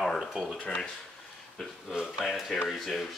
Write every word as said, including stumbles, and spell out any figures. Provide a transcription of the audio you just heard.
To pull the trans the, the planetaries out.